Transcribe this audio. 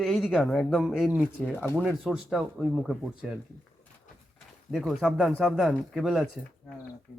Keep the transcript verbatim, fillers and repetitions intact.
এইদিকে আনো, একদম এর নিচে আগুনের সোর্সটা ওই মুখে পড়ছে আর কি। দেখো, সাবধান সাবধান, কেবল আছে। হ্যাঁ।